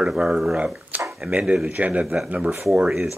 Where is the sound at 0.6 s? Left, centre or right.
Right.